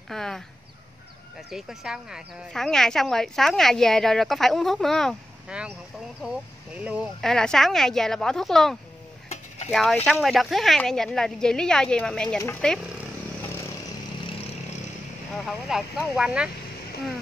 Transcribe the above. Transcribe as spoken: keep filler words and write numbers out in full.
À. Là chỉ có sáu ngày thôi. sáu ngày xong rồi, sáu ngày về rồi rồi có phải uống thuốc nữa không? Không, không có uống thuốc, nghỉ luôn. À, là sáu ngày về là bỏ thuốc luôn. Ừ. Rồi xong rồi đợt thứ hai mẹ nhịn là vì lý do gì mà mẹ nhịn tiếp? Ờ, không có đợt có quanh á. Ừ.